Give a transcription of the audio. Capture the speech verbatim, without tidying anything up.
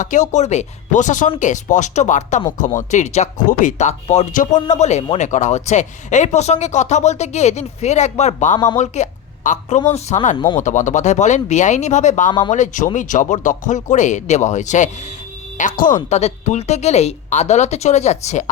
কেউ করবে প্রশাসনকে স্পষ্ট বার্তা মুখ্যমন্ত্রীর, যা খুবই তাৎপর্যপূর্ণ বলে মনে করা হচ্ছে। এই প্রসঙ্গে কথা বলতে গিয়ে এদিন ফের একবার বাম আমলকে আক্রমণ শানান মমতা বন্দ্যোপাধ্যায়। বলেন, বেআইনিভাবে বাম আমলে জমি জবরদখল করে দেওয়া হয়েছে, এখন তাদের তুলতে গেলেই আদালতে চলে যাচ্ছে।